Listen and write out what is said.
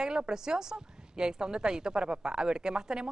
Precioso. Y ahí está un detallito para papá. A ver, ¿qué más tenemos?